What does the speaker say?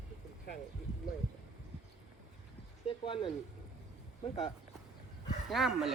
เป็นข้างไม้ แต่ก่อนนั่นมันก็งามมา